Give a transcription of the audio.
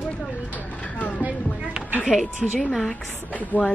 Okay, TJ Maxx was